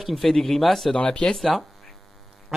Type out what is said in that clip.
Qui me fait des grimaces dans la pièce là.